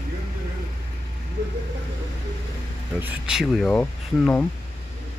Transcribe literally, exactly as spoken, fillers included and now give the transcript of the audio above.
수치고요. 순놈.